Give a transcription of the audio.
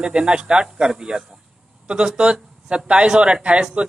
देना स्टार्ट कर दिया था। तो दोस्तों 27 और 28 को।